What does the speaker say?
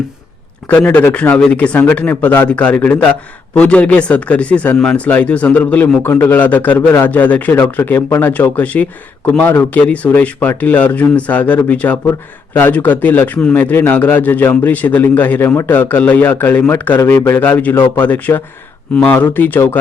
ಕನ್ನಡ ರಕ್ಷಣಾ ವೇದಿಕೆ ಸಂಘಟನೆ ಪದಾಧಿಕಾರಿಗಳಿಂದ ಪೂಜ್ಯರಿಗೆ ಸತ್ಕರಿಸಿ ಸನ್ಮಾನಿಸಲಾಯಿತು. ಈ ಸಂದರ್ಭದಲ್ಲಿ ಮುಖಂಡರುಗಳಾದ ಕರ್ವೆ ರಾಜ್ಯಾಧ್ಯಕ್ಷ ಡಾಕ್ಟರ್ ಕೆಂಪಣ್ಣ ಚೌಕಶಿ, ಕುಮಾರ್ ಹುಕ್ಕೇರಿ, ಸುರೇಶ್ ಪಾಟೀಲ್, ಅರ್ಜುನ್ ಸಾಗರ್ ಬಿಜಾಪುರ್, ರಾಜು ಕತ್ತಿ, ಲಕ್ಷ್ಮಣ್ ಮೇತ್ರಿ, ನಾಗರಾಜ ಜಂಬ್ರಿ, ಸಿದ್ದಲಿಂಗ ಹಿರೇಮಠ, ಕಲ್ಲಯ್ಯ ಕಳ್ಳಿಮಠ, ಕರವೇ ಬೆಳಗಾವಿ ಜಿಲ್ಲಾ ಉಪಾಧ್ಯಕ್ಷ ಮಾರುತಿ ಚೌಕ.